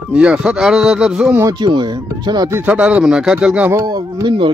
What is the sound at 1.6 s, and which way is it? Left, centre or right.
Speech, right.